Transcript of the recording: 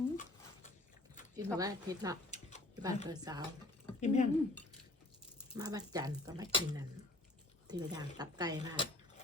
กินมาวันอาทิตย์เนาะที่บ้านเปิดสาว อิ่มแห้ง มาวัดจันทร์ก็มากินนั่นที่ละอย่างตับไก่มา